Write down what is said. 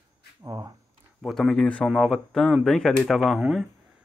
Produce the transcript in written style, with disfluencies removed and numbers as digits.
Ó, botamos a ignição nova também, que ali tava ruim.